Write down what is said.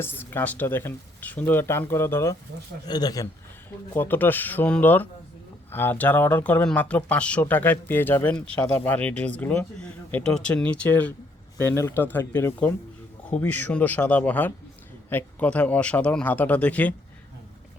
কাজটা দেখেন, সুন্দর টান করে ধরো, এই দেখেন কতটা সুন্দর। আর যারা অর্ডার করবেন মাত্র 500 টাকায় পেয়ে যাবেন সাদা বাহার এই ড্রেসগুলো। এটা হচ্ছে নিচের প্যানেলটা থাকবে এরকম, খুবই সুন্দর সাদা বাহার, এক কথায় অসাধারণ। হাতাটা দেখি।